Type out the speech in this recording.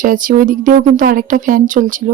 আছি। ওই দিক দিয়েও কিন্তু আরেকটা ফ্যান চলছিল।